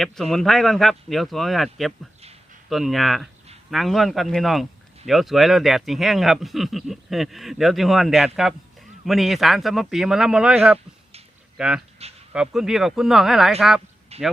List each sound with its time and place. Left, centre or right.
0.0 s speech: centre
14.1 s speech: right